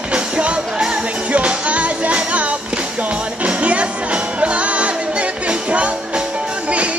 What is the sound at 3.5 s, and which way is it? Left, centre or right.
Music, right.